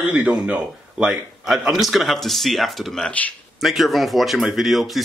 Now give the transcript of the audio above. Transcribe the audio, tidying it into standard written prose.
Really don't know. Like, I'm just gonna have to see after the match. Thank you everyone for watching my video. Please.